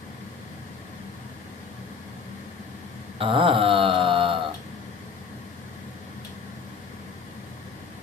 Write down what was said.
Ah.